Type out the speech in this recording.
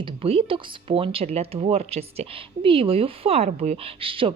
Відбиток спонжа для творчості білою фарбою, щоб